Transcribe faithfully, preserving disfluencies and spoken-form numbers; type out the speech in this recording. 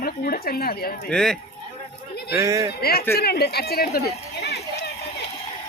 നമ്മള് കൂടെ ചെന്നാ മതി. ഏ ഏ. ദേ അച്ഛനുണ്ട്, അച്ഛനെടുത്തോട്ട്.